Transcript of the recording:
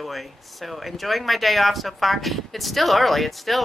So enjoying my day off so far. It's still early. It's still